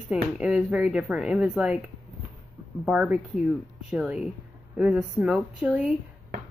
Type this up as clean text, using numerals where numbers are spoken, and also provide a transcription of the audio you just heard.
It was very different. It was like barbecue chili. It was a smoked chili.